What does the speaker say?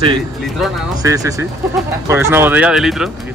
Sí. Litrona, ¿no? Sí. Porque es una botella de litro.